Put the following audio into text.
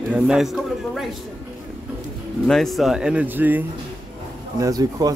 Yeah, nice collaboration. Nice energy. And as we cross.